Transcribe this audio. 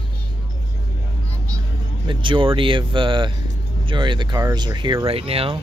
Majority of the cars are here right now.